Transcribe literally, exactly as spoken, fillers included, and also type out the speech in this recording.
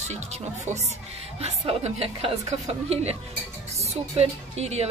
Chique que não fosse a sala da minha casa com a família, super iria.